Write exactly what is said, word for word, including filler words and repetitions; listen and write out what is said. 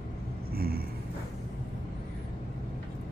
Hmm.